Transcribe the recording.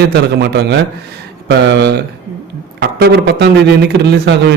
திறக்க மாட்டாங்க. இப்போ அக்டோபர் 10ஆம் தேதி அன்னைக்கு ரிலீஸ் ஆக.